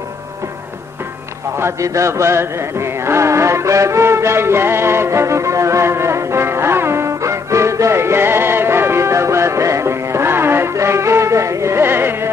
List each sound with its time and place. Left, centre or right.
1.6 s music: right